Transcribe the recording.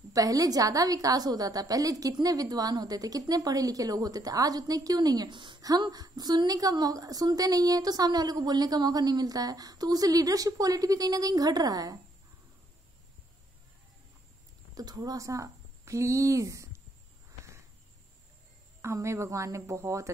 पहले ज्यादा विकास होता था, पहले कितने विद्वान होते थे, कितने पढ़े लिखे लोग होते थे, आज उतने क्यों नहीं है? हम सुनने का मौका सुनते नहीं है तो सामने वाले को बोलने का मौका नहीं मिलता है, तो उसे लीडरशिप क्वालिटी भी कहीं ना कहीं घट रहा है। तो थोड़ा सा प्लीज, हमें भगवान ने बहुत।